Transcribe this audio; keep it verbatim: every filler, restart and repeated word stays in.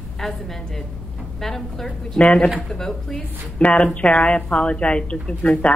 As amended. Madam Clerk, would you Madam- conduct the vote, please? Madam Chair, I apologize. This is Miz